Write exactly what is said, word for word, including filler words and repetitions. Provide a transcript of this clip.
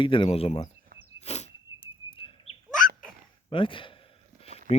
Gidelim o zaman. Bak. Bak.